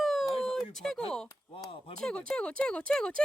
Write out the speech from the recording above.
최고. 와, 최고, 최고, 최고, 최고, 최고.